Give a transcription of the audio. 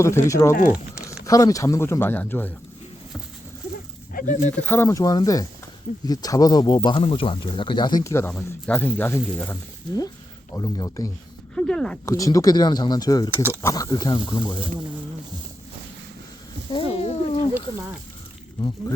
도 되게 싫어하고 사람이 잡는 거 좀 많이 안 좋아해요. 이렇게 사람은 좋아하는데 이게 잡아서 뭐 하는 거 좀 안 좋아해요. 약간 야생기가 남아있어요. 야생개, 야생개. 응? 얼렁개어 땡이. 한결 낫지. 그 진돗개들이 하는 장난쳐요. 이렇게 해서 팍팍 이렇게 하는 그런 거예요. 어머나. 오길 잘했구만. 응.